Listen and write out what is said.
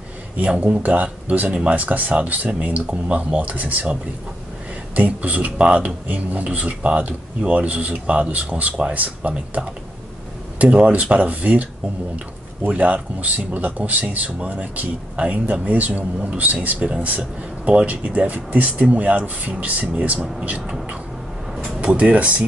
E em algum lugar, dois animais caçados tremendo como marmotas em seu abrigo. Tempo usurpado em mundo usurpado e olhos usurpados com os quais lamentá-lo. Ter olhos para ver o mundo, o olhar como símbolo da consciência humana que, ainda mesmo em um mundo sem esperança, pode e deve testemunhar o fim de si mesma e de tudo. Poder assim